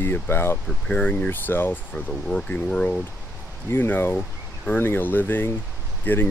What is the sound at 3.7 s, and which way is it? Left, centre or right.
Speech, left.